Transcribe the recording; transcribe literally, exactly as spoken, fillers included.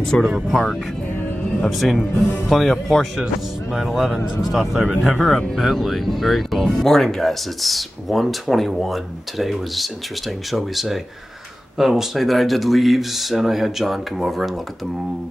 Sort of a park. I've seen plenty of Porsches, nine elevens and stuff there, but never a Bentley. Very cool. Morning, guys. It's one twenty-one. Today was interesting, shall we say. Uh, we'll say that I did leaves, and I had John come over and look at the